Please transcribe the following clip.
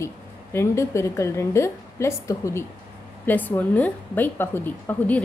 2 பெருக்கல் 2 ப்ளஸ் தொகுதி plus 1 by பகுதி, பகுதி.